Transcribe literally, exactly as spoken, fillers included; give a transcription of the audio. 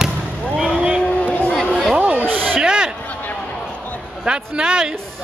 Oh, shit! That's nice.